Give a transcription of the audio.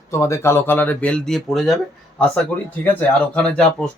তোমাদের কালো কালারের বেল্ট দিয়ে পড়ে যাবে আশা করি, ঠিক আছে। আর ওখানে যা প্রশ্ন।